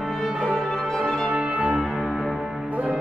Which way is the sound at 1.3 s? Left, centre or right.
Centre.